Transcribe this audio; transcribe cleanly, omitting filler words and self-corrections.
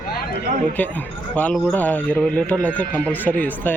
Okay, పాలు కూడా 20 లీటర్లు అయితే కంపల్సరీ ఇస్తాయి.